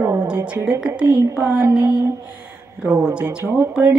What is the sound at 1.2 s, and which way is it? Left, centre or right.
Speech, right.